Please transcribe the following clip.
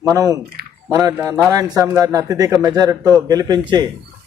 మనం మన నారాయణ స్వామి గారిని అత్యధిక మెజారిటీతో గెలిపించి.